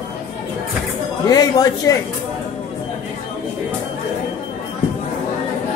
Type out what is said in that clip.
Yay, watch it.